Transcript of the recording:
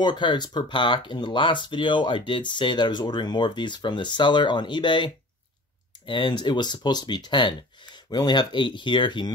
4 cards per pack. In the last video, I did say that I was ordering more of these from the seller on eBay, and it was supposed to be 10. We only have 8 here. He